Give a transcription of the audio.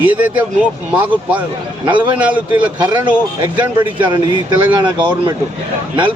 ఏదైతే మాకు 44 తీర్ల కర్రను ఎగ్జామ్ పెట్టించారండి ఈ తెలంగాణ గవర్నమెంట్.